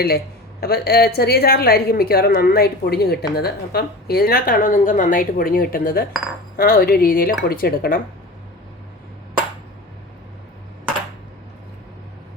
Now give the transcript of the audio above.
അല്ലേ? അപ്പോൾ ചെറിയ ജാറിലായിരിക്കും മിക്കവാറും നന്നായിട്ട് പൊടിഞ്ഞ് കിട്ടുന്നത്. അപ്പം ഏതിനകത്താണോ നിങ്ങൾക്ക് നന്നായിട്ട് പൊടിഞ്ഞ് കിട്ടുന്നത് ആ ഒരു രീതിയിൽ പൊടിച്ചെടുക്കണം.